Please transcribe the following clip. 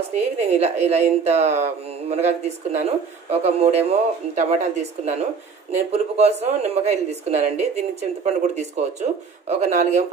నేను ఇలా ఇలా ఇంత మునగాకు తీసుకున్నాను. ఒక 3 టమాటాలు తీసుకున్నాను. నేను పులుపు కోసం నిమ్మకాయలు తీసుకున్నానండి. దీన్ని చింతపండు కూడా తీసుకోవచ్చు. ఒక 4 ఏమో.